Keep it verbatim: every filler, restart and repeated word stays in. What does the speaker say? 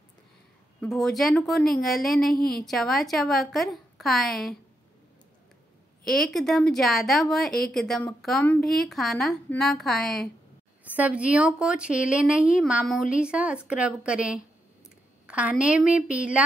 भोजन को निगलें नहीं, चबा चबा कर खाएं। एकदम ज़्यादा व एकदम कम भी खाना ना खाएं। सब्जियों को छीलें नहीं, मामूली सा स्क्रब करें। खाने में पीला।